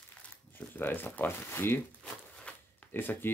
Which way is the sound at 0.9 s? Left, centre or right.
Left.